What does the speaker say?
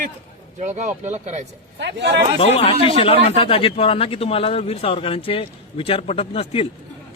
जळगाव आपल्याला करायचं आहे. भाऊ, आशिष शेलार म्हणतात अजित पवारांना की तुम्हाला जर वीर सावरकरांचे विचार पटत नसतील.